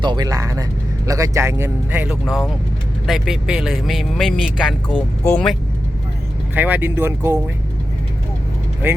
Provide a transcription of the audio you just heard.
ต่อเวลานะ แล้วก็จ่ายเงินให้ลูกน้องได้เป๊ะๆเลยไม่มีการโกงโกงไหม ใครว่าดินดวนโกงไหม ไม่